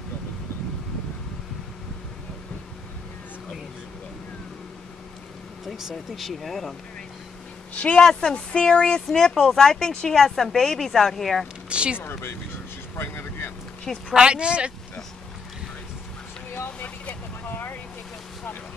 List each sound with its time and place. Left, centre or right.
6.1 s speech: centre
7.7 s speech: left
8.0 s speech: centre
11.7 s speech: right
12.0 s speech: left
12.9 s vehicle: left
14.1 s speech: centre
16.5 s vehicle: left